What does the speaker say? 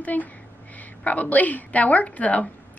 Probably. That worked though.